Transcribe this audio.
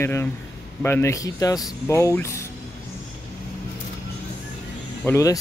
Bandejitas, bowls, boludes.